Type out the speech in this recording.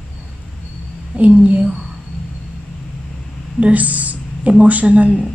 in you. There's emotional.